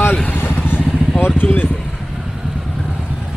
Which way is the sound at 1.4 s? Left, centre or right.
Left.